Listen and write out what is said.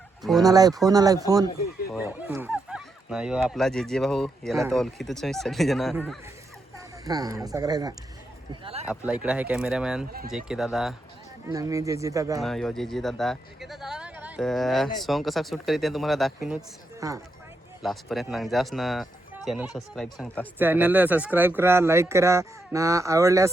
Phone आलाय, phone आलाय, phone. हो ना, यो आपला जे जे भाऊ, याला तर ओळखीतच आहे सगळे जण. हा, असं करायचं. आपला इकडे आहे कॅमेरामॅन जे के दादा. ना मी जे जे दादा. ना यो जे जे दादा. तर सॉन्ग कसा शूट करीत आहे तुम्हाला दाखवीनच. लास्टपर्यंत नांग जास ना चॅनल सबस्क्राईब सांगतास. चॅनल सबस्क्राईब करा, लाईक करा ना आवडल्यास.